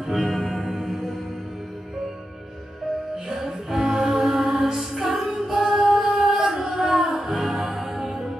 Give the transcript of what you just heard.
Lepaskan perlahan.